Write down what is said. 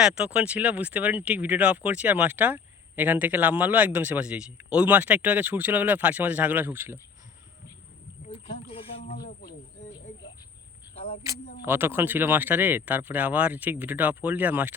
এতক্ষণ ছিল বুঝতে পারিনি, ঠিক ভিডিওটা অফ করছি আর মাছটা এখান থেকে লাফ মারলো, একদম সে পাশে যাইছে। ওই মাছটা একটু আগে ছুটছিল বলে ফার্সি মাছের ঝাঁকগুলো ছুটছিল। অতক্ষণ ছিল মাছটা রে, তারপরে আবার ঠিক ভিডিওটা অফ করলি আর মাছটা।